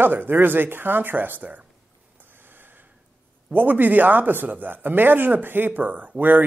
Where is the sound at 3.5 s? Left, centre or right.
Right.